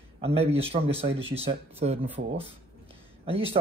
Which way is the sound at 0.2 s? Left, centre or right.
Centre.